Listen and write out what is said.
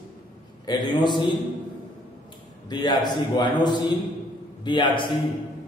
Adenosine, deoxyguanosine, deoxy.